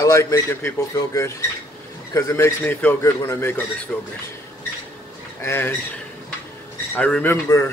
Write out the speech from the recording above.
I like making people feel good because it makes me feel good when I make others feel good. And I remember.